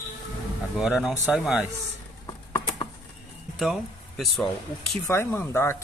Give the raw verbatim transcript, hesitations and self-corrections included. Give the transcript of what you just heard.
Agora não sai mais. Então, pessoal, o que vai mandar aqui